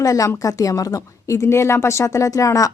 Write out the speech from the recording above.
എല്ലാം കത്തിയമർന്നു. ഇതിന്റെയെല്ലാം പശ്ചാത്തലത്തിലാണ്.